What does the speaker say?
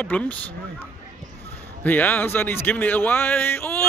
Problems. He has, and he's given it away. Oh!